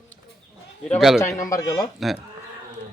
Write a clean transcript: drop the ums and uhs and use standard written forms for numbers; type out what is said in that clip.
গেল। এটা 4 নাম্বার গেল। হ্যাঁ।